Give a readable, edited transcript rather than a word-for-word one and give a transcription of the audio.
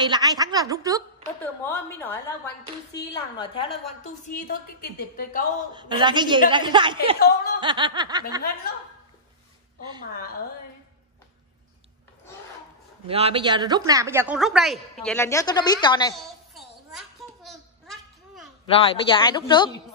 Là ai thắng là rút trước. Có từ mố mới nói là one two three, làng nói theo là one two three thôi, cái tiếp cái câu. Ra cái gì, ra cái này. Cái câu luôn. Đừng hết luôn. Ô mà ơi. Rồi bây giờ rút nè, bây giờ con rút đây. Vậy là nhớ có nó biết trò này. Rồi bây giờ ai rút trước?